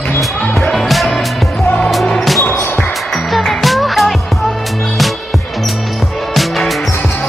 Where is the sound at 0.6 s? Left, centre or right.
Centre.